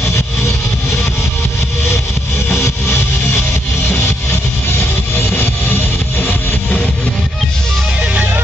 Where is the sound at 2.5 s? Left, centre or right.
Left.